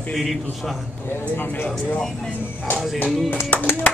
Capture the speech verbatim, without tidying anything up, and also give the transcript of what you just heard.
Espíritu Santo. Amén. Aleluya.